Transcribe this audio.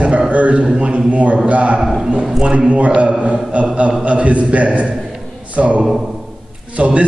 Have an urge of wanting more of God, wanting more of His best. So this.